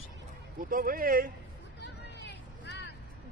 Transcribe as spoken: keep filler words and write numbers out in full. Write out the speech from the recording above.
Кутовий!